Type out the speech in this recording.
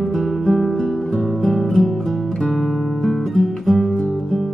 (no speech)